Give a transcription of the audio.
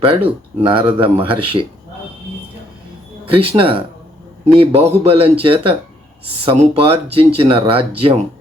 చెప్పాడు నారద మహర్షి. కృష్ణ, నీ బాహుబలం చేత సముపార్జించిన రాజ్యం.